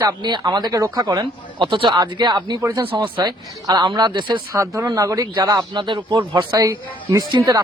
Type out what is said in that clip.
আপনি আমাদেরকে রক্ষা করেন, অথচ আজকে আপনি পড়েছেন সমস্যায়, আর আমরা দেশের সাধারণ নাগরিক যারা আপনাদের উপর ভরসায় নিশ্চিন্তে।